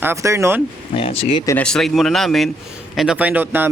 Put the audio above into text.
After nun, ayan, sige, tinest ride muna namin and na find out namin.